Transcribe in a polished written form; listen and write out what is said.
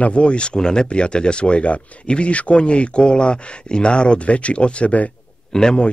Na vojsku, na neprijatelja svojega i vidiš konje i kola i narod veći od sebe, nemoj.